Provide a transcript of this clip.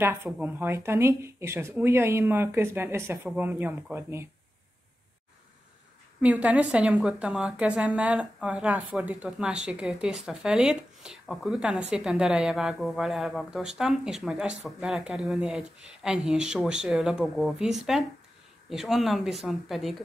Rá fogom hajtani, és az ujjaimmal közben össze fogom nyomkodni. Miután összenyomkodtam a kezemmel a ráfordított másik tészta felét, akkor utána szépen derejevágóval elvagdostam, és majd ezt fog belekerülni egy enyhén sós lobogó vízbe, és onnan viszont pedig